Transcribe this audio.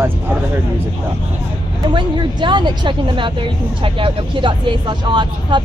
Headoftheherdmusic.com. And when you're done checking them out there, you can check out nokia.ca/allaccesshub.